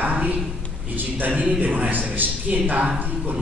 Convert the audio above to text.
I cittadini devono essere spietati con